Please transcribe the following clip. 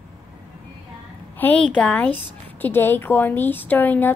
Hey guys, today going to be starting up.